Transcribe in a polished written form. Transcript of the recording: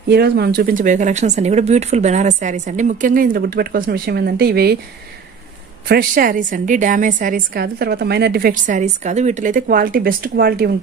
ఈ రోజు మనం చూపించబోయే కలెక్షన్స్ అన్ని కూడా బ్యూటిఫుల్ బనారస్ శారీస్ అండి. ముఖ్యంగా ఇందులో గుర్తుపెట్టుకోవాల్సిన విషయం ఏంటంటే ఇవి ఫ్రెష్ శారీస్ అండి, డ్యామేజ్ శారీస్ కాదు, తర్వాత మైనర్ డిఫెక్ట్ శారీస్ కాదు. వీటిలో అయితే quality best quality.